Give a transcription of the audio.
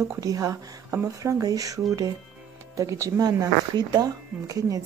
Kuriha amafaranga y'ishure. Ndagijimana Frida, umukenyezi.